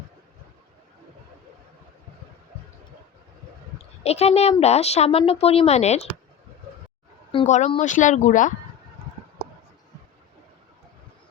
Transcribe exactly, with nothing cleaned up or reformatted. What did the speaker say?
এখানে আমরা সামান্য পরিমাণের গরম মশলার গুঁড়া।